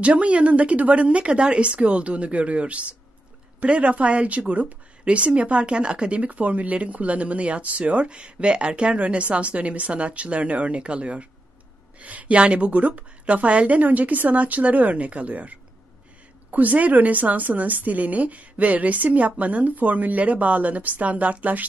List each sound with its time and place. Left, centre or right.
0.0 s speech: right